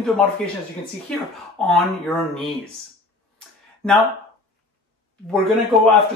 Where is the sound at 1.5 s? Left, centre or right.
Centre.